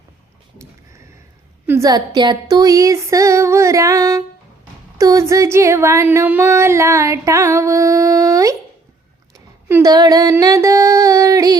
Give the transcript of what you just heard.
जात्या तू इसवरा, तुझ जेवान मला ठावय, दळण दळी.